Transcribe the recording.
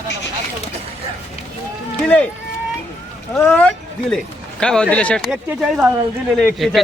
दिले. दिले. काय भाव दिले शेठ? 41,000 दिलेले, 41.